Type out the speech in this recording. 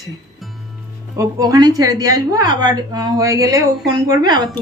ওখানে ছেড়ে দিয়ে আসবো, আবার হয়ে গেলে ও ফোন করবে, আবার।